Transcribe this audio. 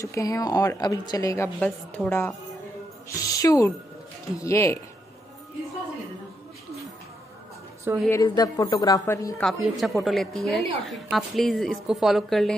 चुके हैं और अभी चलेगा बस थोड़ा शूट। ये so here is the photographer, ये काफ़ी अच्छा फोटो लेती है, आप प्लीज़ इसको फॉलो कर लें।